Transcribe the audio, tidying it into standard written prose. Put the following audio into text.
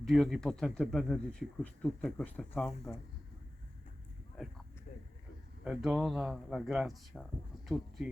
Dio Onnipotente benedici tutte queste tombe e dona la grazia a tutti.